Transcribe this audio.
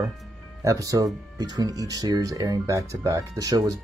Episode between each series airing back to back. The show was